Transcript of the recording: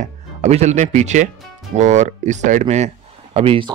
अभी चलते हैं पीछे और इस साइड में अभी इसको।